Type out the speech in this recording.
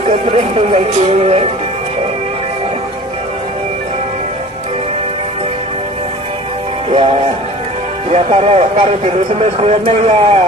Ya karo dilus-elus kene ya.